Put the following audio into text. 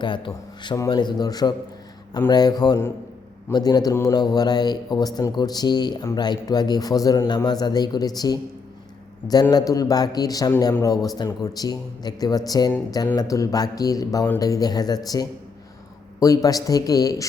সম্মানিত দর্শক, আমরা এখন মদিনাতুল মুনাওয়ারায় অবস্থান করছি। আমরা একটু আগে ফজরের নামাজ আদায় করেছি। জান্নাতুল বাকির সামনে আমরা অবস্থান করছি। দেখতে পাচ্ছেন জান্নাতুল বাকির বাউন্ডারি দেখা যাচ্ছে। ওই পাশ থেকে।